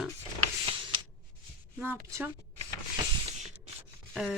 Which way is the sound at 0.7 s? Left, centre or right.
Right.